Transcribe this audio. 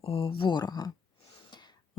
ворога.